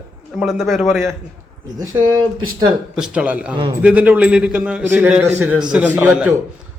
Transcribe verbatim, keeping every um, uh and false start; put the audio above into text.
നമ്മളെന്താ പേര് പറയാ? ഇത് പിസ്റ്റൾ. പിസ്റ്റൾ അല്ല? ആ. ഇത് ഇതിന്റെ ഉള്ളിലിരിക്കുന്ന ഒരു cylinder, cylinder, C O two.